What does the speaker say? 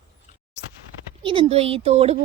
ഇതെന്തോ ഈ തോട്?